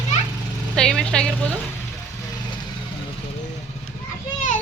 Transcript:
Time ಎಷ್ಟಾಗಿರ್ಬೋದು?